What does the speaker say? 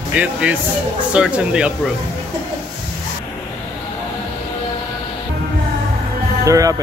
It is certainly approved. There you have it.